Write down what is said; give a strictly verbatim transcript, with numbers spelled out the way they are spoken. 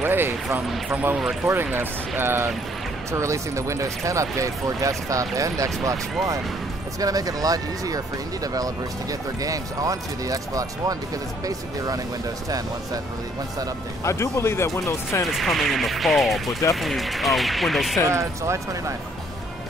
Away from, from when we're recording this um, to releasing the Windows ten update for desktop and Xbox One. It's gonna make it a lot easier for indie developers to get their games onto the Xbox One because it's basically running Windows ten once that rele- once that update. I do believe that Windows ten is coming in the fall, but definitely uh, Windows ten. Uh, July twenty-ninth.